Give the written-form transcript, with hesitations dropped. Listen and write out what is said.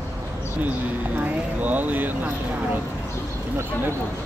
Ili glave jednostavno vrata. Inače ne boli.